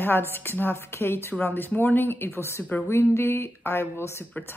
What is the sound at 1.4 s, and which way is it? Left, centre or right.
Speech, left.